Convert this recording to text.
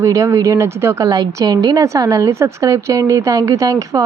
Video నచ్చితే ఒక like చేయండి, నా ఛానల్ని సబ్స్క్రైబ్ చేయండి. Thank you.